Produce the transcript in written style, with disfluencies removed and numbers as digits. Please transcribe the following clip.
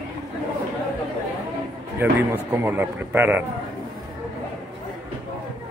Ya vimos cómo la preparan.